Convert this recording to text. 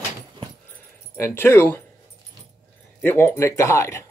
And two, it won't nick the hide.